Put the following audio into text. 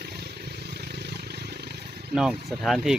นอกสถานที่